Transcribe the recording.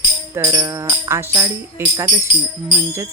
तर आषाढी एकादशी म्हणजेच.